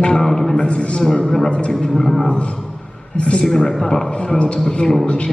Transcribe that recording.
Cloud of messy smoke erupting from her mouth. Her cigarette butt fell to the floor and she